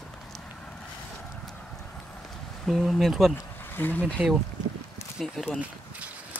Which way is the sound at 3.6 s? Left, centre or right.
Left.